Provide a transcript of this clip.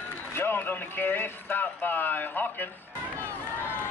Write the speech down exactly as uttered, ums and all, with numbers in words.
Jones on the carry, stopped by Hawkins.